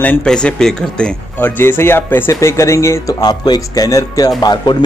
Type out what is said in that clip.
Online पैसे पे करते हैं। और जैसे ही आप पैसे पे करेंगे तो आपको एक स्कैनर का बारकोड।